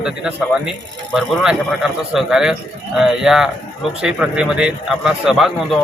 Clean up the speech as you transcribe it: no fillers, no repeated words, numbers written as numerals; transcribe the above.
पद्धतीनं सर्वांनी भरभरून अशा प्रकारचं सहकार्य या लोकशाही प्रक्रियेमध्ये आपला सहभाग नोंदवावा.